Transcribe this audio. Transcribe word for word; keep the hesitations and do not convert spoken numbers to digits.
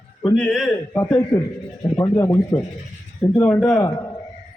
ಒಂಜಿ ಕತೆ ಇತ್ತು ಪಂಡಿತ ಮುಗಿತು. ಎಂಚಿನ ಪಂಡ.